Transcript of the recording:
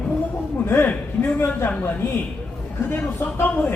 포고문을 김용현 장관이 그대로 썼던 거예요.